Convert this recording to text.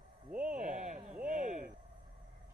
Whoa! Yes, whoa!